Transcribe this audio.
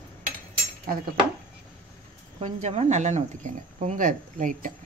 அதுக்கப்புறம் கொஞ்சமாக நல்லெண்ணெய் ஊற்றிக்கோங்க. பொங்காது, லைட்டாக.